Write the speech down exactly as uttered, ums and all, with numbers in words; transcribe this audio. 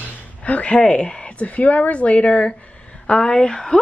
Okay, it's a few hours later. I,